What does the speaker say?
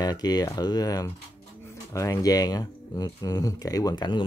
Kia ở An Giang á, kể hoàn cảnh.